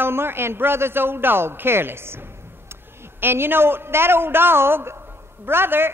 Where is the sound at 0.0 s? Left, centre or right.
Right.